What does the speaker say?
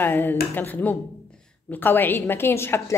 كنخدموا بالقواعد، ما كاينش حط.